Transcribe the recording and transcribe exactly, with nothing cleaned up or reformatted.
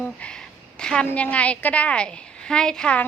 ทำยังไงก็ได้ให้ทาง